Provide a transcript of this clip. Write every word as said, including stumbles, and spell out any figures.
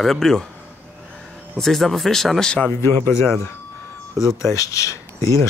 Abriu. Não sei se dá pra fechar na chave, viu, rapaziada? Fazer o teste. Ih, na